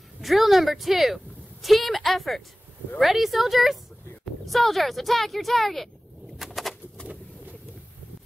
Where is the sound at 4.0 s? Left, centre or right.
Left.